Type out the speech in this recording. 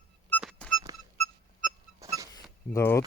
Да, от.